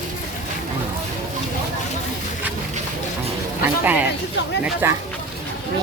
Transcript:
ถังแตกนะจ๊ะ